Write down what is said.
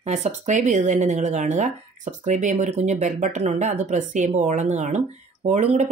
Subscribe ചെയ്ത് തന്നെ നിങ്ങൾ കാണുക. സബ്സ്ക്രൈബ് ചെയ്യുമ്പോൾ ഒരു കുഞ്ഞ് ബെൽ ബട്ടൺ ഉണ്ട്, അത് പ്രസ് ചെയ്യുമ്പോൾ ഓളെന്ന് കാണും. ഓളും കൂടെ.